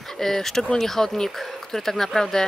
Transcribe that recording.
Szczególnie chodnik, który tak naprawdę